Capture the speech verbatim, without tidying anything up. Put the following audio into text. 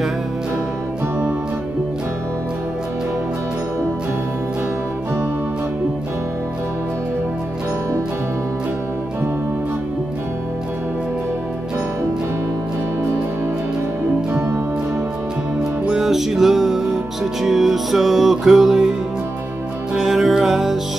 Well, she looks at you so coolly, and her eyes